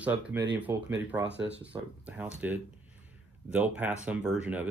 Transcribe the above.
Subcommittee and full committee process, just like the House did. They'll pass some version of it.